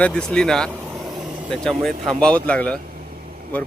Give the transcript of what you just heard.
दिसली ना, त्याच्यामुळे थांबावंच लागलं.